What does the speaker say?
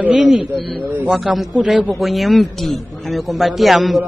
Lini wakamkuta yupo kwenye mti amekumbatia mti.